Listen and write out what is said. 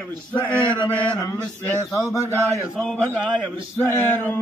విశ్వ ఏరమేనం విశ్వే సౌభగాయ సౌభగాయ విశ్వ.